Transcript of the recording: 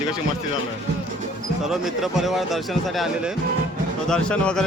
कशी मस्ती चालू आहे. सर्व मित्र परिवार दर्शनासाठी आलेले आहे. तो दर्शन वगैरे.